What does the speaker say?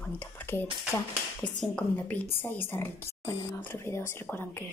Bonito porque está recién comiendo pizza y está riquísimo. Bueno, en otro video se recuerdan que